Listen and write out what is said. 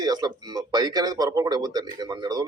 అసలు బైక్ అనేది పొరపాటు కూడా ఇవ్వద్దండి. ఇక మన నిడదవోలు.